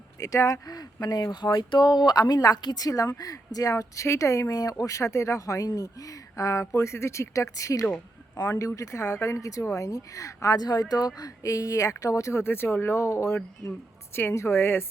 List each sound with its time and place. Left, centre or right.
0.2 s speech: left
10.6 s a woman's voice: left